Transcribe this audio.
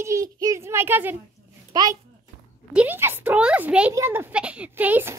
Here's my cousin. Bye. Did he just throw this baby on the face?